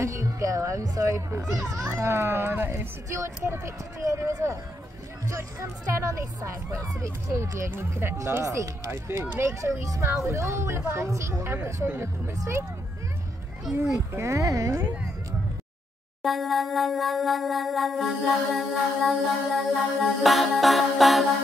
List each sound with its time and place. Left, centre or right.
0.0 s music: right
1.0 s speech: right
4.0 s speech: right
7.7 s speech: right
13.9 s speech: right
16.2 s music: centre